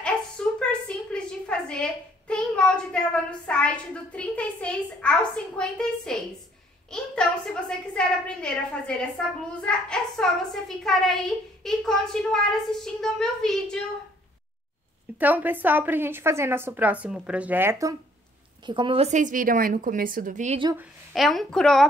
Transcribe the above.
É super simples de fazer, tem molde dela no site do 36 ao 56. Então, se você quiser aprender a fazer essa blusa, é só você ficar aí e continuar assistindo ao meu vídeo. Então, pessoal, pra gente fazer nosso próximo projeto, que como vocês viram aí no começo do vídeo, é um cropped.